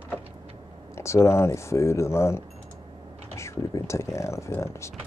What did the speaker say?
So I don't have any food at the moment. I should really be taking it out of here. Just